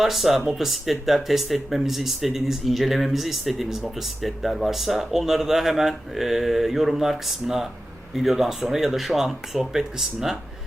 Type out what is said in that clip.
Varsa motosikletler test etmemizi istediğiniz, incelememizi istediğiniz motosikletler varsa onları da hemen yorumlar kısmına videodan sonra ya da şu an sohbet kısmına.